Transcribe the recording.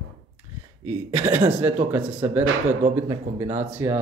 I sve to kad se sabere, to je dobitna kombinacija.